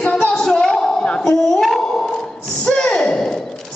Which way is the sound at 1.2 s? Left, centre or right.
Centre.